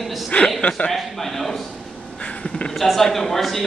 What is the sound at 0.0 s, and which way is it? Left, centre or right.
Chuckle, centre.